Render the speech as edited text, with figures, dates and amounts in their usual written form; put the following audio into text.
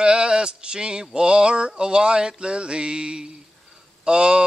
Breast she wore a white lily.